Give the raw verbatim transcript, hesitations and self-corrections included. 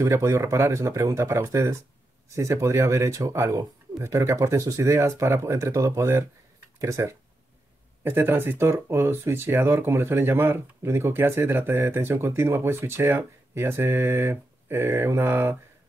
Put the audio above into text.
Hubiera podido reparar? Es una pregunta para ustedes. Si se podría haber hecho algo. Espero que aporten sus ideas para entre todo poder crecer. Este transistor o switcheador, como le suelen llamar, lo único que hace de la tensión continua, pues switchea y hace eh, una